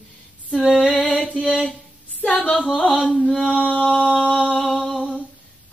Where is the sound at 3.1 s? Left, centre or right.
Centre.